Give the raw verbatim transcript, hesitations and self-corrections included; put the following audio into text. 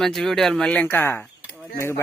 మంచి వీడియోలు మళ్ళీ ఇంకా మీకు.